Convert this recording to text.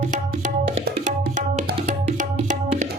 (no speech)